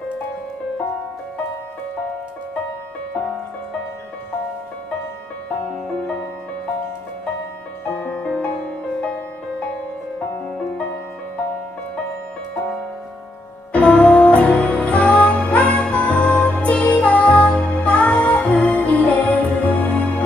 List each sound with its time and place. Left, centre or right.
7.9 s music: left
8.4 s music: centre
13.7 s music: left